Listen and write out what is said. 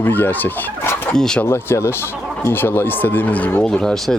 Bir gerçek. İnşallah gelir. İnşallah istediğimiz gibi olur her şey.